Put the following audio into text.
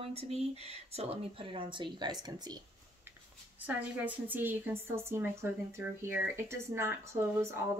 Going to be. So let me put it on so you guys can see. So as you guys can see, you can still see my clothing through here. It does not close all